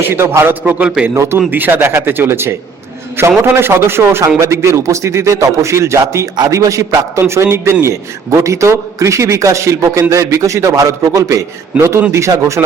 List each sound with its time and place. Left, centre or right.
0.0 s a man's voice: right
1.1 s a man's voice: right
1.4 s a man's voice: right